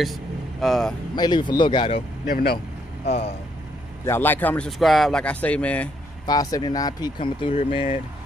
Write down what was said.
May leave it for little guy though. Never know. Y'all like, comment, subscribe. Like I say, man, 579 Pete coming through here, man.